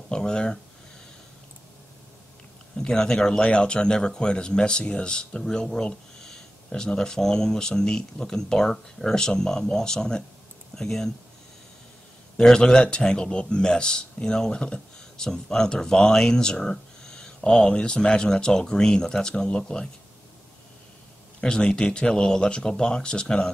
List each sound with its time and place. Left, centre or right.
0.1 s a sound: centre
2.8 s speech: centre
12.4 s speech: centre
21.4 s speech: centre